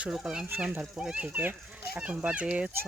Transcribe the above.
শুরু করলাম সন্ধ্যার পরে থেকে। এখন বাজে।